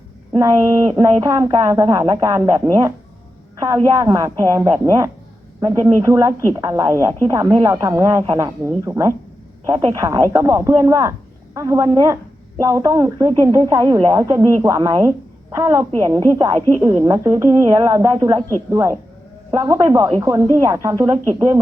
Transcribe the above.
ในท่ามกลางสถานการณ์แบบเนี้ย ข้าวยากหมากแพงแบบเนี้ย มันจะมีธุรกิจอะไรอ่ะ ที่ทำให้เราทำง่ายขนาดนี้ถูกไหมแค่ไปขายก็บอกเพื่อนว่าอ่ะวันเนี้ยเราต้องซื้อกินซื้อใช้อยู่แล้วจะดีกว่าไหมถ้าเราเปลี่ยนที่จ่ายที่อื่นมาซื้อที่นี่แล้วเราได้ธุรกิจด้วย เราก็ไปบอกอีกคนที่อยากทำธุรกิจด้วย